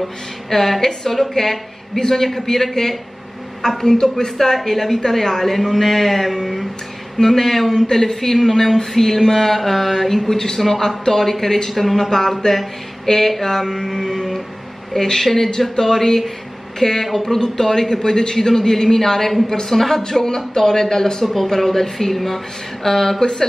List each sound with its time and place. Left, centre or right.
0.0 s mantra: centre
7.2 s mantra: centre
12.5 s speech: centre
13.4 s mantra: centre
20.0 s a man's voice: left
21.5 s mantra: centre